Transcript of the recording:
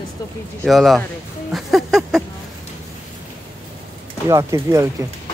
Jola. Jakie wielkie.